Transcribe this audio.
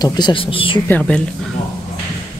En plus, elles sont super belles.